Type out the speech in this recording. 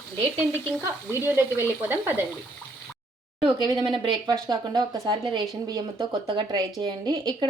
Late ఎందుకు, ఇంకా వీడియోలోకి వెళ్ళిపోదాం పదండి. ఒకే విధమైన బ్రేక్ఫాస్ట్ కాకుండా ఒక్కసారి రేషన్ బియ్యంతో కొత్తగా ట్రై చేయండి. ఇక్కడ.